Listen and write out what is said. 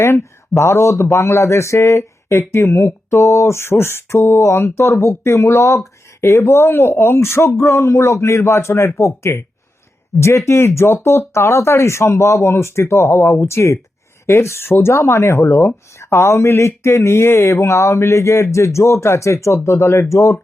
ভারত বাংলাদেশে একটি মুক্ত, সুষ্ঠু, অন্তর্ভুক্তিমূলক এবং অংশগ্রহণমূলক নির্বাচনের পক্ষে, যেটি যত তাড়াতাড়ি সম্ভব অনুষ্ঠিত হওয়া উচিত। এর সোজা মানে হলো আওয়ামী লীগকে নিয়ে এবং আওয়ামী লীগের যে জোট আছে, 14 দলের জোট।